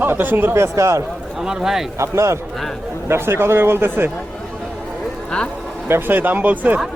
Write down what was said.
এত সুন্দর পেঁয়াজ কার? আমার ভাই। আপনার? হ্যাঁ। ব্যবসায়ী কত করে বলতেছে? হ্যাঁ? ব্যবসায়ী দাম বলছে?